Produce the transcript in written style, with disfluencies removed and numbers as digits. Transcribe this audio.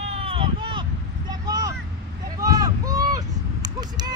Step up! Step up! Step up! Push! Push him.